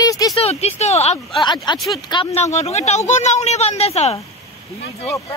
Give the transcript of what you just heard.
त्यस्तो त्यस्तो अछुत काम नगरौँ, टाउको नआउने भन्दैछ।